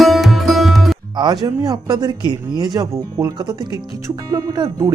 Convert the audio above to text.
আজ আমি আপনাদেরকে নিয়ে যাব কলকাতা থেকে কিছু কিলোমিটার দূরে।